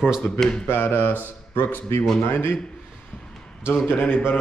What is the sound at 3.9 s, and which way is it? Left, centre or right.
Speech, left.